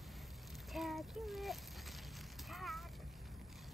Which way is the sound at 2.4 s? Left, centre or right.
Centre.